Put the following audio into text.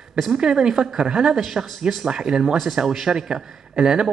بس ممكن أيضا يفكر هل هذا الشخص يصلح إلى المؤسسة أو الشركة اللي أنا.